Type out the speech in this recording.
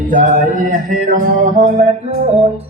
ใจให้รอและทน